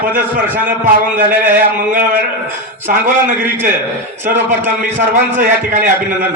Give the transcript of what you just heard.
पदस्पर्शानं पावन झालेल्या या मंगळवार सांगोला नगरीचे सर्वप्रथम मी सर्वांचं या ठिकाणी अभिनंदन.